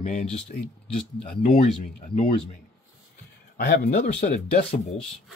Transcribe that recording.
Man, it just annoys me, annoys me. I have another set of Decibullz.